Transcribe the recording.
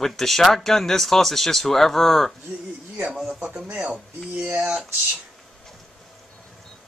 With the shotgun this close, it's just whoever... You got motherfucking mail, bitch.